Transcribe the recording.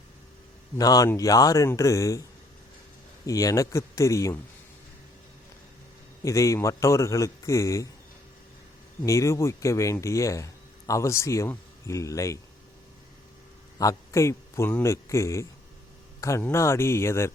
நான் யாரென்று எனக்குத் தெரியும். இதை மற்றவர்களுக்கு நிரூபிக்க வேண்டிய அவசியம் இல்லை. அக்கை புண்ணுக்கு கண்ணாடி எதற்கு?